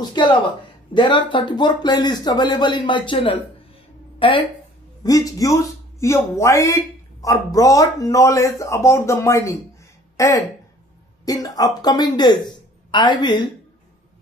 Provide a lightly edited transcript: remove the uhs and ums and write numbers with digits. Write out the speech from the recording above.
उसके अलावा there are 34 playlist available in my channel and which gives you a wide or broad knowledge about the mining. And in upcoming days I will